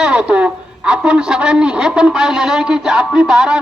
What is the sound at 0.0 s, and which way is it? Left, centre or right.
A man's voice, centre.